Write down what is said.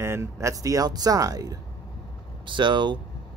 And that's the outside. So,